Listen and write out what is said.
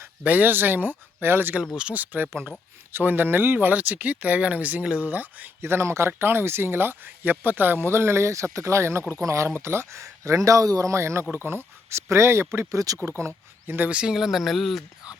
பயோசைமும் biological பூஸ்ட்டும் spray பண்ணுறோம். So இந்த நெல் வளர்ச்சிக்கு தேவையான விஷயங்கள் இதுதான். இதை நம்ம கரெக்டான விஷயங்களாக எப்போ முதல் நிலைய சத்துக்களாக என்ன கொடுக்கணும் ஆரம்பத்தில், ரெண்டாவது உரமாக என்ன கொடுக்கணும், ஸ்ப்ரே எப்படி பிரித்து கொடுக்கணும், இந்த விஷயங்களை இந்த நெல்.